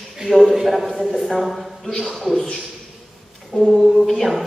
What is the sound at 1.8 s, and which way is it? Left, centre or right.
Music, centre.